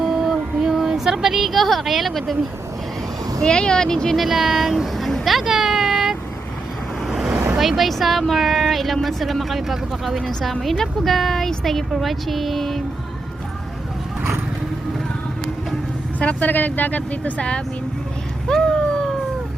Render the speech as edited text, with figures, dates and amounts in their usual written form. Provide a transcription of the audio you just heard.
Yun. Sarap maligo. Kaya lang madumi. Kaya yun, enjoy na lang ang dagat. Bye-bye summer. Ilang months na naman kami bago makauwi ng summer. Yun lang po guys. Thank you for watching. Sarap talaga nagdagat dito sa amin. Woo!